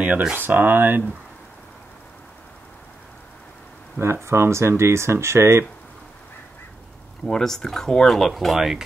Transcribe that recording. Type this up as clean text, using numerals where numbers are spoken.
The other side. That foam's in decent shape. What does the core look like?